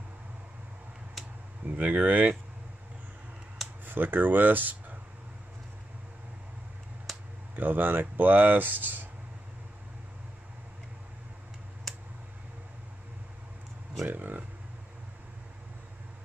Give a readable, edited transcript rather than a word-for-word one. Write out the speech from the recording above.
Invigorate. Flickerwisp. Galvanic Blast. Wait a minute.